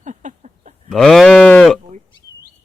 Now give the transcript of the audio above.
Boo.